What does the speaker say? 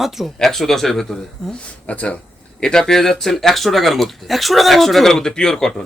মাত্র 110-এর ভেতরে। আচ্ছা, এটা পেয়ে যাচ্ছেন 100 টাকার মধ্যে। 100 টাকার 100 টাকার মধ্যে পিওর কটন।